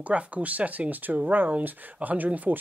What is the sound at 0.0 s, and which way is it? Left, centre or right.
Speech, right.